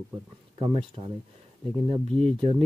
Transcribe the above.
ऊपर कमेंट्स डालें। लेकिन अब ये जर्नी।